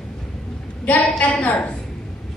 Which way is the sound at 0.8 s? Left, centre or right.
Left.